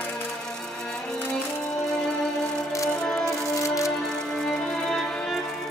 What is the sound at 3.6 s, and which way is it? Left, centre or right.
Music, left.